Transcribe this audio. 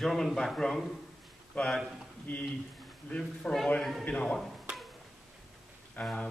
German background, but he lived for a while in Okinawa.